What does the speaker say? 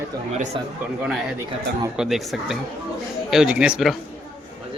तो हमारे साथ कौन कौन आया है, दिखाता हूँ आपको, देख सकते हो। એવું જિગ્નેશ બ્રો.